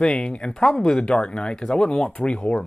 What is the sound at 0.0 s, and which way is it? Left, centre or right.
Speech, left.